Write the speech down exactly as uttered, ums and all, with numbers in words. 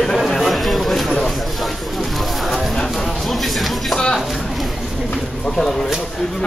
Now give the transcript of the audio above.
Suči se, suči se!